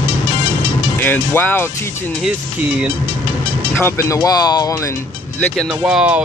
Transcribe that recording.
And while teaching his kid, humping the wall and licking the wall.